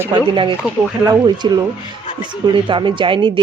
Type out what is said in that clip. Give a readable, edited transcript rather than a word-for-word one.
কয়েকদিন আগে খোখো খেলাও হয়েছিল স্কুলে, তো আমি যাইনি।